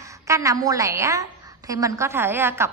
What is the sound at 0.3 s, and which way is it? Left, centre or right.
A woman's voice, centre.